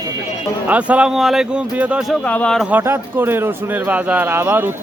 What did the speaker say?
আসসালামু আলাইকুম প্রিয় দর্শক, আবার হঠাৎ করে রসুনের বাজার আবার।